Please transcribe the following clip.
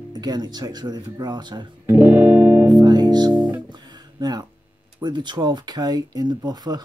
Again, it takes away the vibrato phase. Now, with the 12K in the buffer,